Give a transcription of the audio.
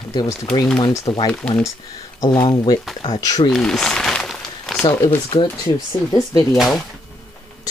There was the green ones, the white ones, along with trees. So it was good to see this video.